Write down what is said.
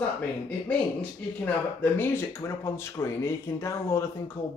That mean? It means you can have the music coming up on screen and you can download a thing called